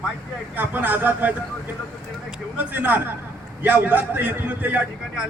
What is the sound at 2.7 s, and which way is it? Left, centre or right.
A man's voice, right.